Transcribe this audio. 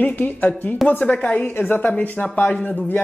Clique aqui e você vai cair exatamente na página do